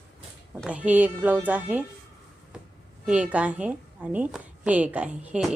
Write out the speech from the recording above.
बघा, हे एक ब्लाऊज आहे, हे एक आहे आणि हे एक आहे. हे.